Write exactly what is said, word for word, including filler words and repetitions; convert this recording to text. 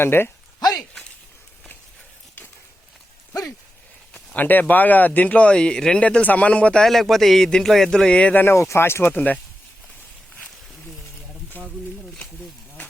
అండి. అంటే బాగా దీంట్లో ఈ రెండు ఎద్దులు సమానం పోతాయా, లేకపోతే ఈ దీంట్లో ఎద్దులు ఏదైనా ఒక ఫాస్ట్ పోతుందా? ఇది ఎడమ పాగుంది, రెండు కుడి బాగా.